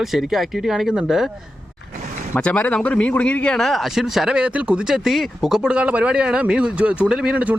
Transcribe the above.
ശരിക്കും ആക്ടിവിറ്റി കാണിക്കുന്നുണ്ട്. മച്ചന്മാരെ, നമുക്കൊരു മീൻ കുടുങ്ങിയിരിക്കുകയാണ്. അശ്വിൻ ശരവേഗത്തിൽ കുതിച്ചെത്തി ഹുക്കപ്പെടുക്കാനുള്ള പരിപാടിയാണ്. മീൻ ചൂണ്ടയിൽ മീനുണ്ട്.